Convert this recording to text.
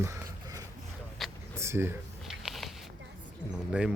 Ці, ну,